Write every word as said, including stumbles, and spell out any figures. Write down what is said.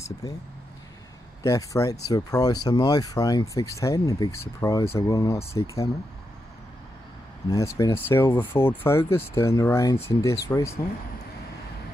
Disappear. Daft rats of a price on my frame fixed head, and a big surprise I will not see coming. Now it's been a silver Ford Focus doing the rounds in disc recently.